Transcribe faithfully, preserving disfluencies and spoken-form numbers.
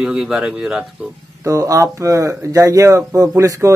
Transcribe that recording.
हो गई बारह बजे रात को। तो आप जाइए पुलिस को।